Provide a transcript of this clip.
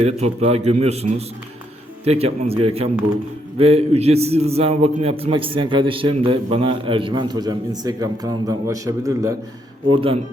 Yere toprağa gömüyorsunuz. Tek yapmanız gereken bu. Ve ücretsiz yıldızname bakımı yaptırmak isteyen kardeşlerim de bana Ercüment Hocam Instagram kanalından ulaşabilirler. Oradan.